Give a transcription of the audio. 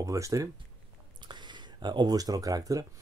obaveštajnog karaktera.